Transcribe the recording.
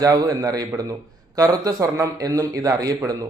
രാജാവ് എന്നറിയപ്പെടുന്നു. കറുത്ത സ്വർണം എന്നും ഇത് അറിയപ്പെടുന്നു.